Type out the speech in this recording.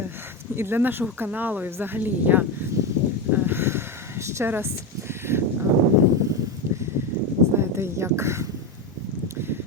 І для нашого каналу, і взагалі я ще раз, знаєте, як.